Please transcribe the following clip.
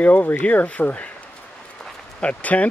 Over here for a tent.